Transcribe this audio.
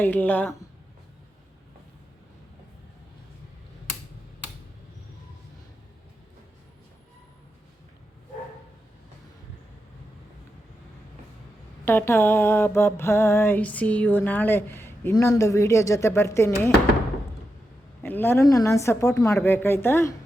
ಇಲ್ಲ. ಟಾಟಾ, ಬಾಯ್, C you. ನಾಳೆ ಇನ್ನೊಂದು ವೀಡಿಯೋ ಜೊತೆ ಬರ್ತೀನಿ. ಎಲ್ಲರೂ ನನ್ನನ್ನು ಸಪೋರ್ಟ್ ಮಾಡಬೇಕಾಯ್ತಾ.